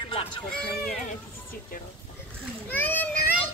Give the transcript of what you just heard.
लागत नाहीये तिची चिडचिड.